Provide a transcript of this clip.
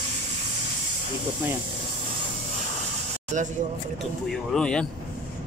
Ikot na yan. Ito po yung ano, yan.